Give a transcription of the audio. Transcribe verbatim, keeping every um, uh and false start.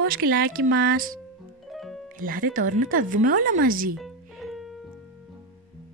Σκυλάκι μας. Ελάτε τώρα να τα δούμε όλα μαζί.